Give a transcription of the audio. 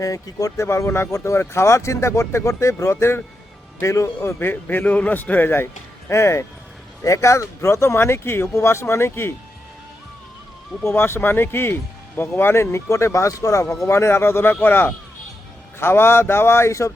কি করতে পারবো না করতে পারবো, খাওয়ার চিন্তা করতে করতে ব্রতের ভ্যালু ভ্যালু নষ্ট হয়ে যায়। হ্যাঁ, একা ব্রত মানে কি, উপবাস মানে কি? উপবাস মানে কি? ভগবানের নিকটে বাস করা, ভগবানের আরাধনা করা, খাওয়া দাওয়া এইসব।